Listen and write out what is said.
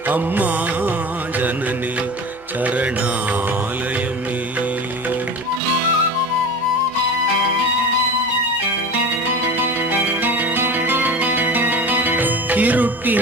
அம்மா ஜனனி சரணாலயமே. இருட்டின்.